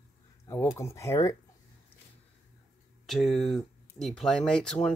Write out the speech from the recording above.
I will compare it to the Playmates one.